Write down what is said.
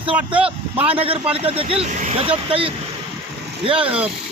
असं वाटतं महानगरपालिका देखील याच्यात काही हे.